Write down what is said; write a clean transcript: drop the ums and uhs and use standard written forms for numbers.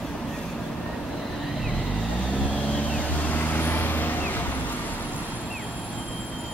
(no speech)